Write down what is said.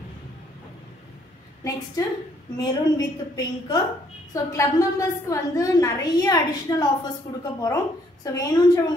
Next maroon with pink. So club மெம்பர்ஸ்க்கு வந்து நிறைய அடிஷ்னல் ஆஃபர்ஸ் கொடுக்க போகிறோம். ஸோ வேணுன்றவங்க.